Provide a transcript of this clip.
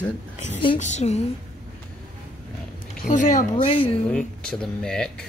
I think so. Jose Abreu. Salute to the Mick.